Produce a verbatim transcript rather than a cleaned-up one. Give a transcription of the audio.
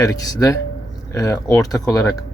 Her ikisi de e, ortak olarak.